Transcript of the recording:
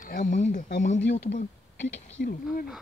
É Amanda. Amanda e outro bagulho. O que que é aquilo?